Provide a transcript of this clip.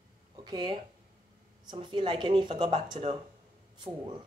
Okay? So I feel like you need to go back to the Fool.